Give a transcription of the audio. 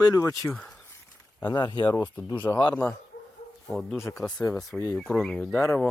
Запилювачів. Енергія росту дуже гарна. От, дуже красиве своєю кроною дерево.